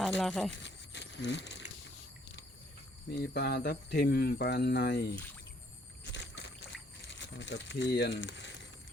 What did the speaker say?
ปลาอะไร มีปลาทับทิมปลาใน ปลาตะเพียน